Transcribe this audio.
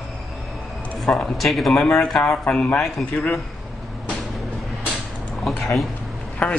Take the memory card from my computer. Okay, here.